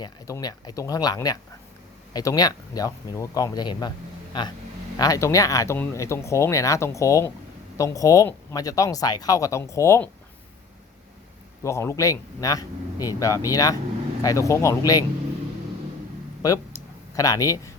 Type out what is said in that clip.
เนี่ยไอ้ตรงเนี้ยไอ้ตรงข้างหลังเนี่ย ไอ้ตรงเนี้ยเดี๋ยวไม่รู้ว่ากล้องมันจะเห็นป่ะอ่ะไอ้ตรงเนี้ยไอ้ตรงโค้งเนี่ยนะตรงโค้งมันจะต้องใส่เข้ากับตรงโค้ง ตัวของลูกเร่งนะนี่แบบนี้นะใส่ตรงโค้งของลูกเร่ง ปึ๊บขนาดนี้